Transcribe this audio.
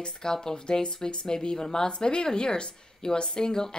Next couple of days, weeks, maybe even months, maybe even years, you are single.